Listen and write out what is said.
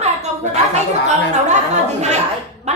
Con đó mấy đứa con đâu đó có chị hai.